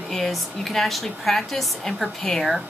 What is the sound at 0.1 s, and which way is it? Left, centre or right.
Speech, centre.